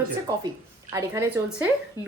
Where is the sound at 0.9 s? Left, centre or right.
Centre.